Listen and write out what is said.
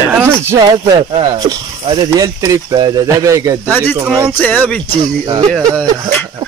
هذا ديال التريب هذا دابا يقاد. هذه تمونتيها بيدي.